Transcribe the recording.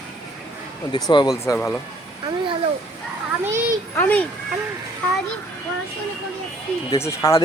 দেখছো, বলতেছে ভালো। আমি ভালো। আমি আমি আমি সারাদিন পড়াশোনা করে আসছি। দেখছো সারাদিন।